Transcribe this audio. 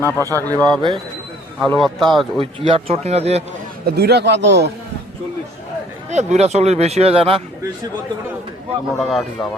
নাপা শাক লিবা হবে, আলু ভর্তা, ওই ইয়ার চটনিটা দিয়ে। দুইটা কত? 40। দুইটা 40 বেশি হয়ে যায় না? 15 টাকা আটি লাভ।